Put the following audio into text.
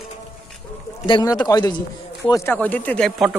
ଦେଖ, ମୁଁ ତତେ କହିଦେଉଛି, ପୋଜଟା କହିଦେଉଛି, ଫଟୋ।